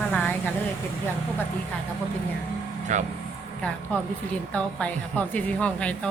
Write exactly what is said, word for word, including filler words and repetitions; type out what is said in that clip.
มาหลายก็เลยเป็นเรื่องปกติค่ะก็บ่เป็นหยัง ครับ ค่ะพร้อมที่สิเรียนต่อไปค่ะพร้อมที่สิฮ้องไห้ต่อ